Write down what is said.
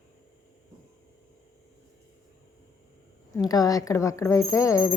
ఇంకా ఎక్కడివక్కడవైతే.